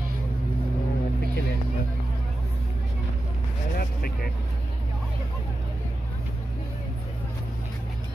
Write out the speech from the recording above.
Picking it, but I have to pick it.